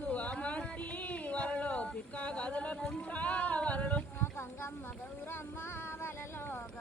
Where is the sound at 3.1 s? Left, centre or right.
Left.